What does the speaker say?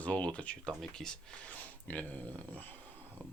Золото чи там якісь.